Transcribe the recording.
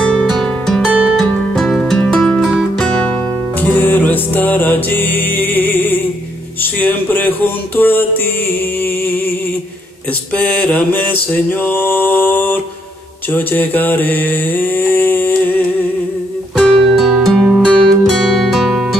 Quiero estar allí, siempre junto a ti. Espérame, Señor, yo llegaré.